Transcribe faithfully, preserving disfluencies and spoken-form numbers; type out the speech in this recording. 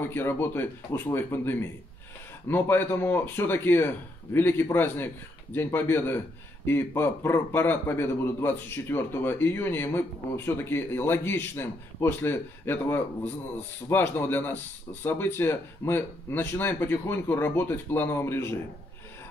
Работы в условиях пандемии. Но поэтому все-таки великий праздник, День Победы и парад Победы будут двадцать четвёртого июня, и мы все-таки логичным после этого важного для нас события мы начинаем потихоньку работать в плановом режиме.